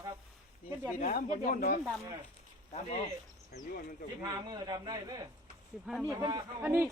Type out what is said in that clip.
เฮ็ดแบบนี้เฮ็ดแบบนี้มันดำ อันนี้ 15 มื้อดำได้เลย 15 อันนี้ อันนี้